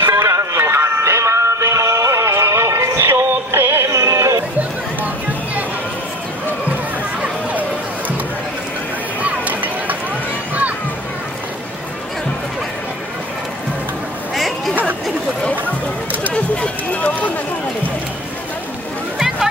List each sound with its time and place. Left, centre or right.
0.0 s music: right
3.0 s synthetic singing: right
3.9 s music: right
9.2 s a sound: right
16.3 s run: left